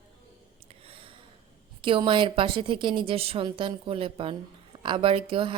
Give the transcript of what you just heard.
কেউ মায়ের পাশে থেকে নিজের সন্তান কোলে পান, আবার কেউ।